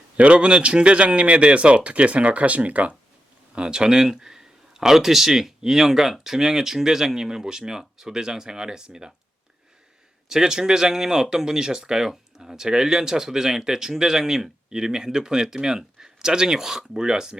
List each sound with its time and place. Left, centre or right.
0.2 s speech: right
3.5 s speech: centre
10.2 s speech: centre